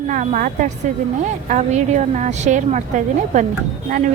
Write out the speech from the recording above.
ಮಾತಾಡ್ಸಿದ್ದೀನಿ, ಆ ವಿಡಿಯೋನ ಶೇರ್ ಮಾಡ್ತಾಯಿದ್ದೀನಿ, ಬನ್ನಿ. ನಾನು.